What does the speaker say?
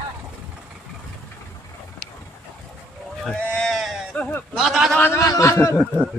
Tawa, tawa, tawa, tawa.